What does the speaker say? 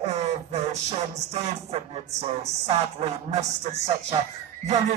Of Sean's death, and it's sadly missed at such a young